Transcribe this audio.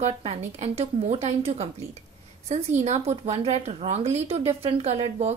Got panic and took more time to complete. Since Heena put one rat wrongly to different colored box,